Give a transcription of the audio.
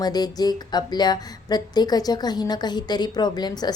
मध्ये जे आपल्या प्रत्येकाच्या काही ना काहीतरी प्रॉब्लेम्स.